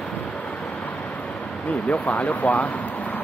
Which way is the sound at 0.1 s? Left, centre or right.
Left.